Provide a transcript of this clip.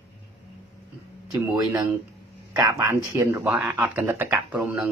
ជាមួយនឹងការបានឈានរបស់អាអត់កណិតកព្រំនឹង។